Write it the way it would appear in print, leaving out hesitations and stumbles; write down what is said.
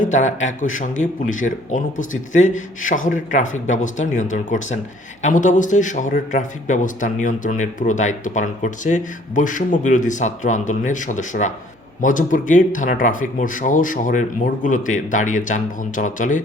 তারা একই সঙ্গে পুলিশের অনুপস্থিতিতে শহরের ট্রাফিক ব্যবস্থা নিয়ন্ত্রণ করছেন। এমতাবস্থায় শহরের ট্রাফিক ব্যবস্থা নিয়ন্ত্রণের পুরো দায়িত্ব পালন করছে বৈষম্য বিরোধী ছাত্র আন্দোলনের সদস্যরা। মজমপুর গেট, থানা ট্রাফিক মোড় সহ শহরের মোড়গুলোতে দাঁড়িয়ে যানবাহন চলাচলে।